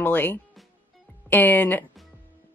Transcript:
In